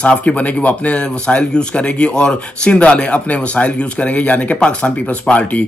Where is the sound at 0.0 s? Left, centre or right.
Left.